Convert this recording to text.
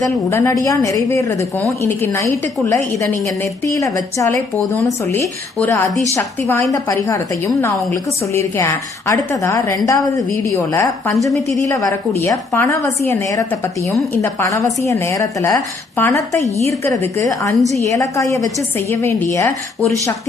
உடனடியா நிறைவேறதுக்கும் இன்னைக்கு நைட்டுக்குள்ள இதை நீங்க நெத்தியில வச்சாலே போதும்னு சொல்லி ஒரு அதிசக்தி வாய்ந்த பரிகாரத்தையும் நான் உங்களுக்கு சொல்லியிருக்கேன். அடுத்ததா ரெண்டாவது வீடியோல பஞ்சமி திதியில வரக்கூடிய பணவசிய நேரத்தை பத்தியும், இந்த பணவசிய நேரத்துல பணத்தை ஈர்க்கிறதுக்கு 5 ஏலக்காயை வச்சு செய்ய வேண்டிய ஒரு சக்தி